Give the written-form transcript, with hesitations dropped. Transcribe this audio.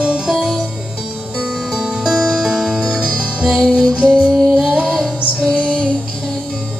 Bit, make it as we can.